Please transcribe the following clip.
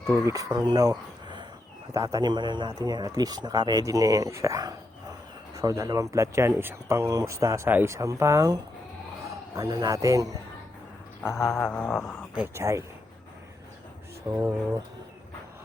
2 weeks from now, matataniman na natin yan. At least naka-ready na yan siya. So dalawang plat yan, isang pang mustasa, isang pang ano natin, pechay. So